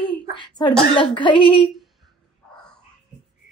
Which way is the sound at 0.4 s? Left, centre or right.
Centre.